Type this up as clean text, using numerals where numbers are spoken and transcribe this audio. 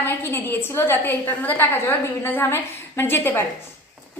আমায় কিনে দিয়েছিল, যাতে এটার মধ্যে টাকা জমা বিভিন্ন ধামে মানে যেতে পারে।